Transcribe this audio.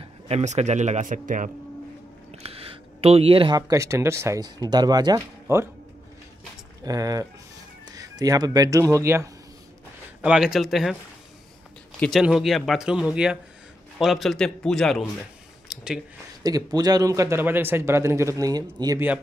MS का जाली लगा सकते हैं आप। तो ये रहा आपका स्टैंडर्ड साइज़ दरवाज़ा। और तो यहाँ पे बेडरूम हो गया। अब आगे चलते हैं, किचन हो गया, बाथरूम हो गया, और अब चलते हैं पूजा रूम में। ठीक है, देखिए पूजा रूम का दरवाज़ा का साइज़ बड़ा देने की जरूरत नहीं है, ये भी आप।